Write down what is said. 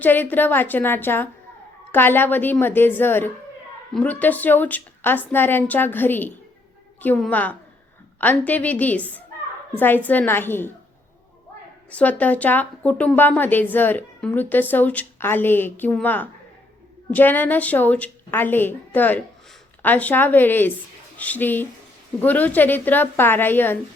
चरित्र वाचनाच्या कालावधीमध्ये जर मृतशौच असणाऱ्यांच्या घरी किंवा अंत्यविधीस जायचं नाही. स्वतःच्या कुटुंबामध्ये जर मृतशौच आले किंवा जननशौच आले तर अशा वेळेस श्री गुरुचरित्र पारायण.